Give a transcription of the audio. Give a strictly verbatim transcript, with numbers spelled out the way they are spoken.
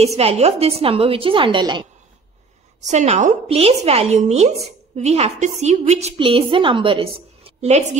Place value of this number which is underlined. So now place value means we have to see which place the number is. Let's